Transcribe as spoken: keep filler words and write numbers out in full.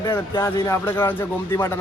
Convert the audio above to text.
ત્યાં જઈને આપણે કરવાનું છે ગોમતી માતાના.